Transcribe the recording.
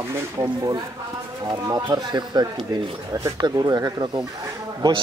কম্বল আর মাথার শেপটা একটু ভিন্ন, এক একটা গরু এক এক রকম।